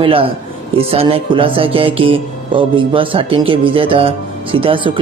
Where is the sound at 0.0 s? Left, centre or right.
Right.